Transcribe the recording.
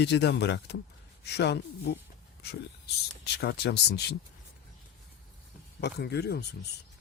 Geceden bıraktım. Şu an bu şöyle çıkartacağım sizin için. Bakın, görüyor musunuz?